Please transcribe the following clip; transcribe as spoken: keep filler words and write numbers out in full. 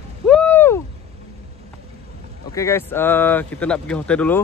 Woo! Okay guys, uh, kita nak pergi hotel dulu.